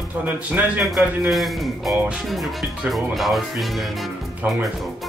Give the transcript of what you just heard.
부터는 지난 시간까지는 16비트로 나올 수 있는 경우에서.